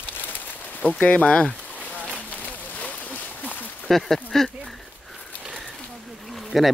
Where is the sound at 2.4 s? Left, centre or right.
Left.